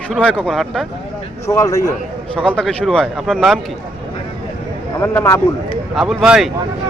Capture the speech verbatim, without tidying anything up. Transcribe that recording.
শুরু হয় কখন হাটটা? সকাল থেকে। সকাল থেকে শুরু হয়। আপনার নাম কি? আমার নাম আবুল। আবুল ভাই।